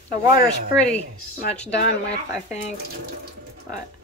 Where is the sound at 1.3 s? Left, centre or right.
Left.